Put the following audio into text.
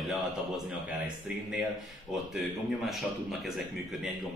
Lealtabozni akár egy streamnél, ott gombnyomással tudnak ezek működni, egy.